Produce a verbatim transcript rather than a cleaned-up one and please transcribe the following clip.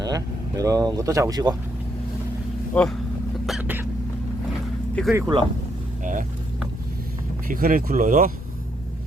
예, 이런 것도 잡으시고, 어, 피크닉 쿨러, 예. 피크닉 쿨러도.